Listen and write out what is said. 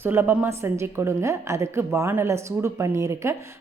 சுலபமாக செஞ்சு கொடுங்க. அதுக்கு வானலை சூடு பண்ணியிருக்கேன்.